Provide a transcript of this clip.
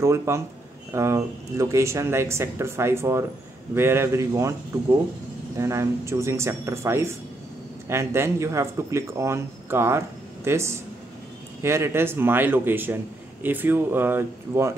Pump location like sector 5 or wherever you want to go. Then I'm choosing sector 5, and then you have to click on car. This here it is my location. If you want,